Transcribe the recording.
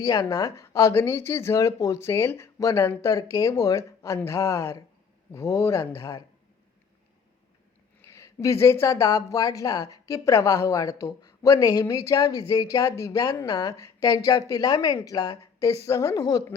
इंद्रियांना अग्नीची झळ पोचेल व नंतर केवळ अंधार, घोर अंधार. विजेचा दाब वाढला की प्रवाह वाढतो व नेहमीच्या विजेच्या दिव्यांना त्यांच्या फिलामेंटला ते सहन होत.